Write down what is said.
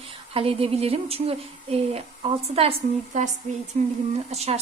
Halledebilirim. Çünkü 6 ders mi 7 ders gibi eğitim bilimini açarsam.